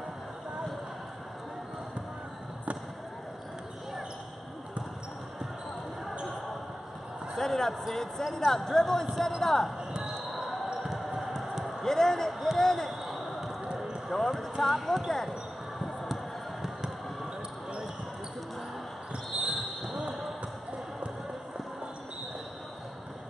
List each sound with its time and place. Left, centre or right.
7.3 s a sound: centre
7.9 s speech: centre
9.8 s music: centre
10.3 s basketball bounce: centre
11.8 s speech: centre
13.0 s basketball bounce: centre
14.0 s speech: centre
16.6 s fireworks: centre
19.3 s basketball bounce: centre